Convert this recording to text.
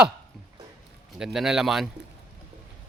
Ang ganda na laman.